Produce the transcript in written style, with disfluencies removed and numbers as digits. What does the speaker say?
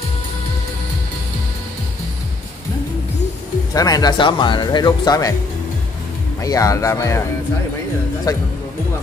Sáng nay anh ra sớm mà thấy rút sớm vậy. Mấy giờ ra mấy? 6 giờ mấy rồi? 6 45.